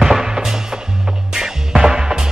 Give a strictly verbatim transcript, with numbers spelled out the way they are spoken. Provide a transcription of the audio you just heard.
(no speech)